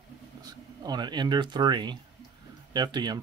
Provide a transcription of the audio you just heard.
On an Ender 3 FDM.